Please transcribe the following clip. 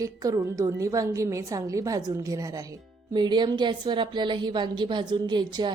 एक करून दोन्ही वांगी मी चांगली भाजून घेणार आहे. मीडियम गॅसवर आपल्याला ही वांगी भाजून घ्यायची आहे.